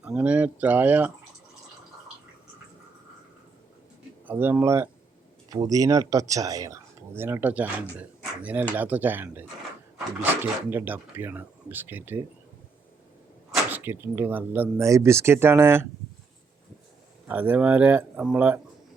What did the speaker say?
അങ്ങനെ ചായ, അത് നമ്മളെ പുതിന ഇട്ട ചായയാണ്. പുതിന ഇട്ട ചായ ഉണ്ട്, പുതിന ഇല്ലാത്ത ചായ ഉണ്ട്. ബിസ്ക്കറ്റിന്റെ ഡപ്പിയാണ്. ബിസ്ക്കറ്റുണ്ട്, നല്ല നെയ് ബിസ്ക്കറ്റാണ്. അതേമാതിരി നമ്മളെ.